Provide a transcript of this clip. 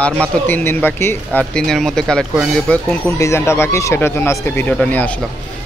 আর মাত্র 3 দিন বাকি, আর 3 দিনের মধ্যে কালেক্ট করে নিতে হবে। কোন কোন ডিজাইনটা বাকি সেটার জন্য আজকে ভিডিওটা নিয়ে আসলাম।